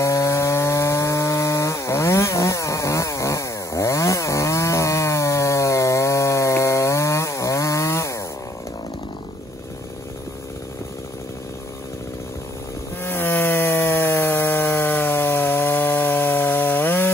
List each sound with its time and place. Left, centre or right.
0.0 s wood: left
13.0 s chainsaw: left